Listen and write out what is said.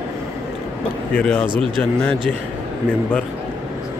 ये रियाजुल जन्ना जी मेंबर।